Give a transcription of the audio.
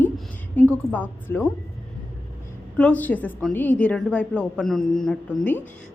ఇంకొక బాక్స్లో క్లోజ్ చేసేసుకోండి. ఇది రెండు వైపులా ఓపెన్ ఉన్నట్టుంది.